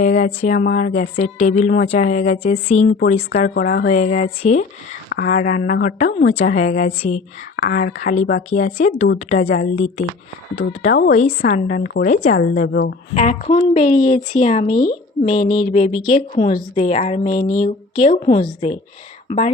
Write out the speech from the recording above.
হয়ে গেছে আমার গ্যাসের টেবিল মোছা হয়ে গেছে, সিঙ্ক পরিষ্কার করা হয়ে গেছে, আর রান্নাঘরটাও মোছা হয়ে গেছে। আর খালি বাকি আছে দুধটা জাল দিতে, দুধটাও ওই স্নান টান করে জাল দেবো। এখন বেরিয়েছি আমি মেনির বেবিকে খুঁজতে আর মেনিকেও খুঁজতে। বাড়ি।